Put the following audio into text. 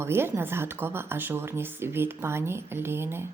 Неймовірна загадкова ажурність від пані Ліни.